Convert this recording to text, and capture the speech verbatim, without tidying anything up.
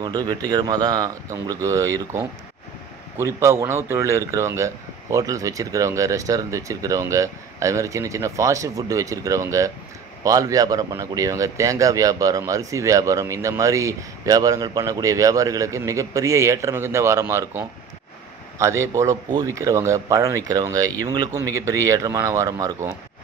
ஒன்று வெற்றிகரமாக தான் உங்களுக்கு இருக்கும். குறிப்பாக உணவு தொழிலில் இருக்கிறவங்க, ஹோட்டல்ஸ் வச்சுருக்கிறவங்க, ரெஸ்டாரண்ட் வச்சுருக்கிறவங்க, அது மாதிரி சின்ன சின்ன ஃபாஸ்ட் ஃபுட்டு வச்சுருக்கிறவங்க, பால் வியாபாரம் பண்ணக்கூடியவங்க, தேங்காய் வியாபாரம், அரிசி வியாபாரம், இந்த மாதிரி வியாபாரங்கள் பண்ணக்கூடிய வியாபாரிகளுக்கு மிகப்பெரிய ஏற்றம் மிகுந்த வாரமாக இருக்கும். அதே போல் பூ விற்கிறவங்க, பழம் விற்கிறவங்க, இவங்களுக்கும் மிகப்பெரிய ஏற்றமான வாரமாக இருக்கும்.